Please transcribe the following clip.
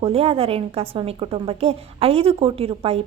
ಕೊಲೆಯಾದ ರೇಣುಕಾಸ್ವಾಮಿ ಕುಟುಂಬಕ್ಕೆ 5 ಕೋಟಿ ರೂಪಾಯಿ.